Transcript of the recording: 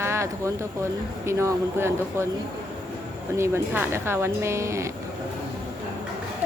ทุกคนทุกคนพี่น้องเพื่อนๆทุกคน วันนี้วันพระนะคะวันแม่